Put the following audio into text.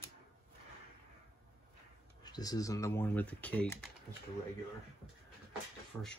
This isn't the one with the cape, just a regular first.